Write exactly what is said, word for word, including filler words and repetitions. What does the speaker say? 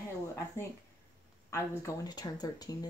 I think I was going to turn thirteen.